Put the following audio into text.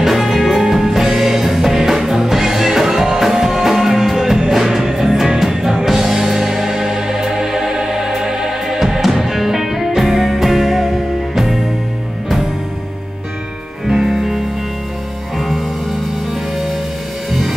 Jesus is the only way.